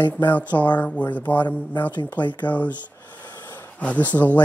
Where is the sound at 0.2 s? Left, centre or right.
Left.